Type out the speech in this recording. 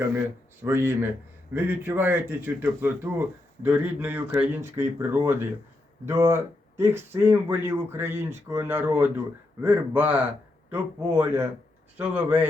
Своїми. Ви відчуваєте цю теплоту до рідної української природи, до тих символів українського народу: верба, тополя, соловей.